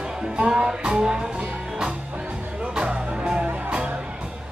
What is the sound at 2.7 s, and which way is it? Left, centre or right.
Music, right.